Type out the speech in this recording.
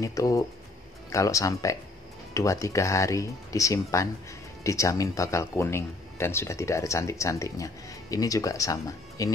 Ini tuh kalau sampai 2-3 hari disimpan, dijamin bakal kuning dan sudah tidak ada cantik-cantiknya. Ini juga sama. Ini.